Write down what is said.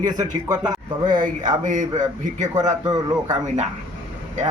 ঠিক কথা, তবে আমি ভিক্ষে করা তো লোক আমি না।